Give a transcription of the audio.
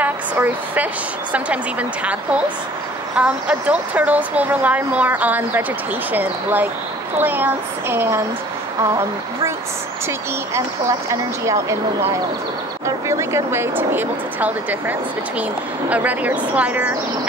Or fish, sometimes even tadpoles. Adult turtles will rely more on vegetation like plants and roots to eat and collect energy out in the wild. A really good way to be able to tell the difference between a red-eared slider